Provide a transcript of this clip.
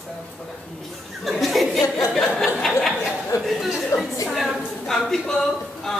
Sam for that. They do this big Sam, and people.